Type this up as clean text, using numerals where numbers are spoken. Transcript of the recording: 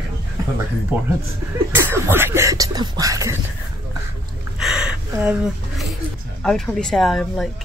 Like in Borat. To the wagon. I would probably say I'm like.